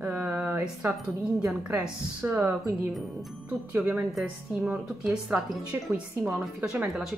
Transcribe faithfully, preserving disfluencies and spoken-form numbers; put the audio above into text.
Eh, estratto di Indian Cress, quindi tutti ovviamente stimol- tutti gli estratti che dice qui stimolano efficacemente la.